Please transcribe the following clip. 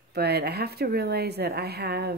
But I have to realize that I have